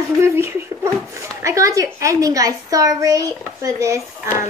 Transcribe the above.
I can't do anything, guys. Sorry for this.